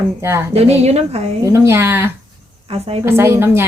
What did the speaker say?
จ้า เดี๋ยวนี้อยู่น้ำไผ อยู่น้ำยา อาศัยเพิ่น อาศัยอยู่น้ำยา